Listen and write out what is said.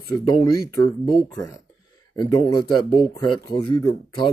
Says don't eat their bullcrap. And don't let that bullcrap cause you to try